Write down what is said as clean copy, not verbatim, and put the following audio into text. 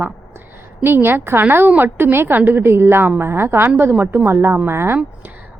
நீங்கள் கனவு மட்டுமே கண்டுக்கிட்டு இல்லாமல், காண்பது மட்டும் அல்லாமல்.